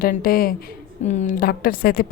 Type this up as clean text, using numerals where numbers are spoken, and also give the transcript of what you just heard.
ఏంటంటే డాక్టర్స్ అయితే.